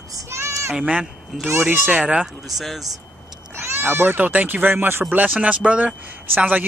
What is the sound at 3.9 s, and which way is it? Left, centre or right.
Speech, right.